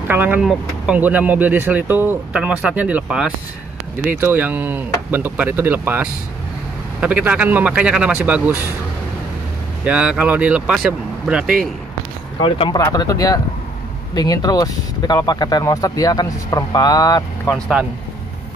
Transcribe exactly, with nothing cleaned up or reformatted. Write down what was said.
Kalangan pengguna mobil diesel itu termostatnya dilepas. Jadi itu yang bentuk per itu dilepas. Tapi kita akan memakainya karena masih bagus. Ya kalau dilepas ya berarti kalau di temperatur itu dia dingin terus. Tapi kalau pakai termostat dia akan seperempat konstan.